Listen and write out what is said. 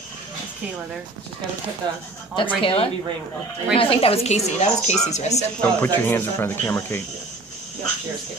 That's Kayla there. She's got to put the That's Kayla? baby ring. No, I think that was Casey. That was Casey's wrist. Don't put your hands in front of the camera, Kate. Yep, here's Kayla.